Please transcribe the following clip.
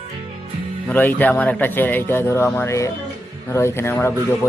ধরো এইটা আমার একটা, এইটা ধরো আমার, ধরো এখানে আমরা ভিডিও।